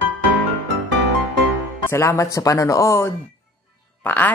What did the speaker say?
Salamat sa panonood. Paalam!